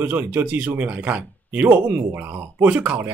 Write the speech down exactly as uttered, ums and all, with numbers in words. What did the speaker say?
就是说，你就技术面来看，你如果问我啦哈，我去考量。